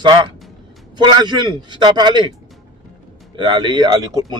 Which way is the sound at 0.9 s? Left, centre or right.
Centre.